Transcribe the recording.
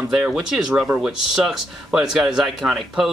There, which is rubber, which sucks, but it's got his iconic pose.